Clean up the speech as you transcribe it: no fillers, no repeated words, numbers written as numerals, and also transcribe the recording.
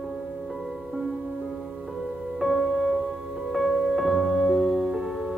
(no speech)